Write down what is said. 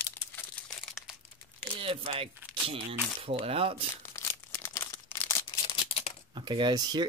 If I can pull it out. Okay, guys, here